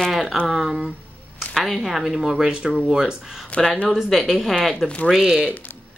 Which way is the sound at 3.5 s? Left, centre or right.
Left.